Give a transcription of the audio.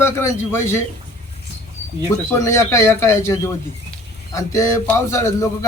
बकरांची पैसे उत्पन्न एका एका याच्यात होती आणि ते पावसाळ्यात लोक.